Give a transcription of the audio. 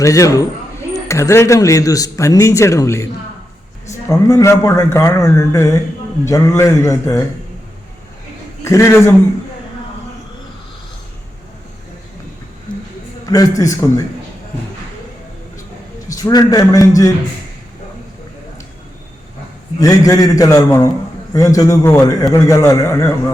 ప్రజలు కదలటం లేదు, స్పందించడం లేదు. స్పందన లేకపోవడానికి కారణం ఏంటంటే, జనరలైజ్గా అయితే కెరీరిజం ప్లేస్ తీసుకుంది. స్టూడెంట్ టైం నుంచి ఏ కెరీర్కి వెళ్ళాలి, మనం ఏం చదువుకోవాలి, ఎక్కడికి వెళ్ళాలి అనే.